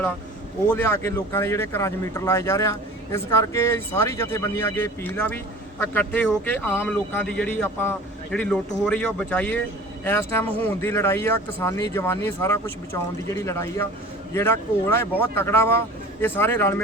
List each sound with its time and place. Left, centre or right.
0.7 s speech: centre